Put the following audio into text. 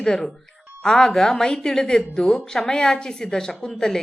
ಆಗ ಮೈತಿಳಿದೆದ್ದು ಕ್ಷಮೆಯಾಚಿಸಿದ ಶಕುಂತಲೆಗೆ.